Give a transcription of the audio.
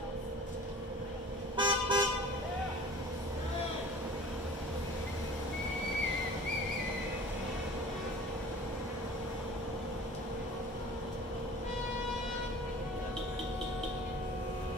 (no speech)